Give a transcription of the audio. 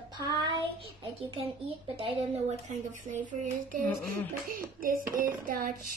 Pie that you can eat, but I don't know what kind of flavor is this. But this is the